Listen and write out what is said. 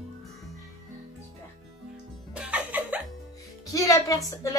Super. Qui est la